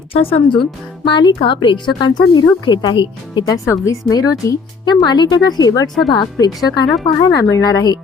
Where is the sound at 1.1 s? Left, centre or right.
Left.